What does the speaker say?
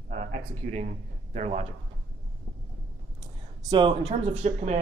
executing their logic. So in terms of ship command,